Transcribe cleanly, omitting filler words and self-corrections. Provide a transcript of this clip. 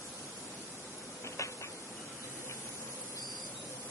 (no speech)